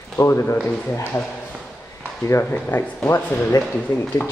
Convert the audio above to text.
All the buildings here have hydraulic lights. What's to the left, do you think? Did